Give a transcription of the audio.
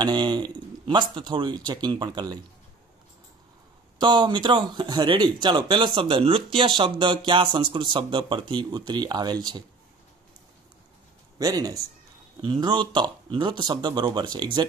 અને મસ્ત થોડું ચેકિંગ પણ કરી લઈએ. તો મિત્રો, રેડી? ચાલો, પહેલો શબ્દ, નૃત્ય શબ્દ કયા સંસ્કૃત શબ્દ પરથી ઉતરી આવેલ છે? Very nice, નૃત. નૃત શબ્દ બરોબર છે, એક્ઝેક્ટ.